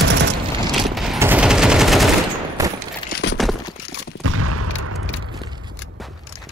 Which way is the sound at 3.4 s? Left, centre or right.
Centre.